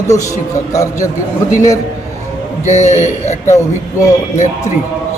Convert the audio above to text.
পারদর্শিতা, তার যে দীর্ঘদিনের যে একটা অভিজ্ঞ নেত্রী,